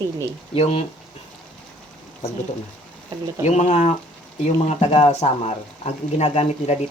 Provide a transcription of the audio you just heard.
Sili. Yung pagluto na. Pagluto. Yung mga taga Samar, ang ginagamit nila dito.